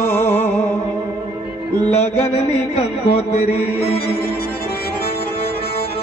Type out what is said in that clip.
લગનની કંકોત્રી.